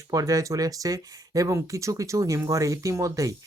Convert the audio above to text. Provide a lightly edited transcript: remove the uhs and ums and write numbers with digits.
পর্যায়ে চলে এসছে এবং কিছু কিছু হিমঘরে ইতিমধ্যেই।